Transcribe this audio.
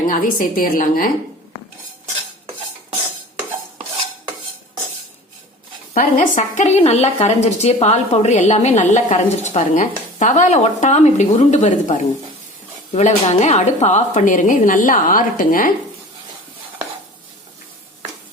அதையும் சேர்த்தேரலாங்க. பாருங்க, சர்க்கரையும் நல்லா கரைஞ்சிருச்சு, பால் பவுடர் எல்லாமே நல்லா கரைஞ்சிருச்சு பாருங்க. தவால ஒட்டாம இப்படி உருண்டு வருது பாருங்க. இவ்வளவுதாங்க. அடுப்பு ஆஃப் பண்ணிருங்க. இது நல்லா ஆறட்டுங்க.